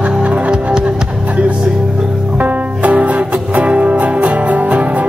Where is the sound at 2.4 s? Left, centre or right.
Right.